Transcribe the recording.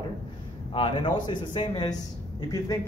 And also it's the same as if you think.